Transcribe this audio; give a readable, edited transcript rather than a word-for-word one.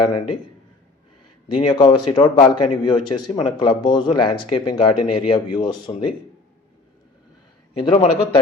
అండి. దీని యొక్క sit-out balcony view వచ్చేసి మన club house, landscaping garden area view వస్తుంది. ఇందులో మనకు